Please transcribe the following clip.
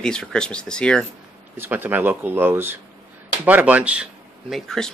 These for Christmas this year. Just went to my local Lowe's, bought a bunch, and made Christmas.